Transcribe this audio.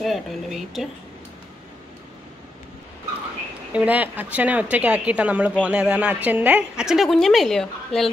കേട്ടോ എന്റെ വെയിറ്റ്. ഇവിടെ അച്ഛനെ ഒറ്റയ്ക്കാക്കിയിട്ടാണ് നമ്മൾ പോകുന്നത്. അത് കാരണം അച്ഛന്റെ കുഞ്ഞമ്മയില്ലയോ?